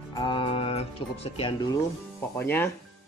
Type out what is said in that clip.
Cukup sekian dulu. Pokoknya.